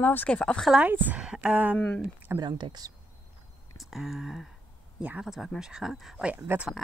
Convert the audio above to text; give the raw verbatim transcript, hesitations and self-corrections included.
Nou was ik even afgeleid. Um, en bedankt, Dex. Uh, ja, wat wil ik nou zeggen? Oh ja, wet van